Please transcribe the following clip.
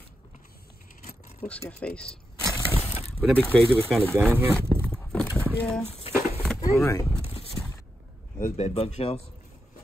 Looks like a face. Wouldn't it be crazy if we found a gun in here? Yeah. All right. Are those bed bug shells?